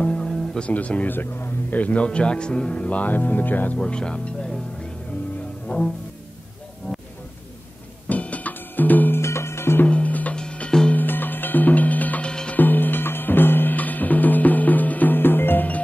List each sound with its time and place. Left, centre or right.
0.0 s music: centre
0.7 s speech: left
1.0 s speech: left
3.8 s speech: centre
5.7 s cello: left
6.9 s music: left
8.1 s music: left
9.1 s music: left
9.8 s music: left
10.9 s music: left
12.3 s music: left
12.5 s music: left